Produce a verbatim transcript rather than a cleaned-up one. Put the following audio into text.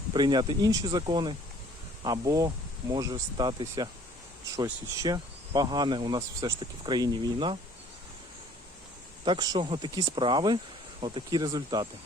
Прийняти інші закони, або може статися щось іще погане. У нас все ж таки в країні війна. Так що отакі справи, отакі результати.